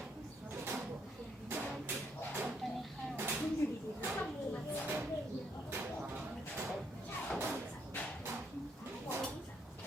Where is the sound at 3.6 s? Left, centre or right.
Left.